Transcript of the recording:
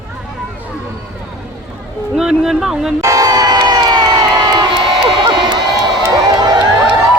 เงินเปล่าเงิน